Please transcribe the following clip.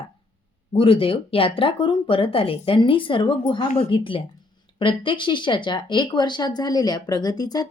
गुरुदेव यात्रा करून परत आले. त्यांनी सर्व गुहा बघितल्या. प्रत्येक शिष्याच्या एक वर्षात झालेल्या प्रगतीचा.